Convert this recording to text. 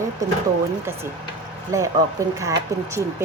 เป็นโตนี่ก็สิแล่ออกเป็นขาเป็นชิ้นเป